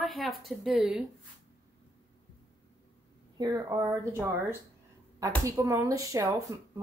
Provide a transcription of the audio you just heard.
I have to do, here are the jars. I keep them on the shelf.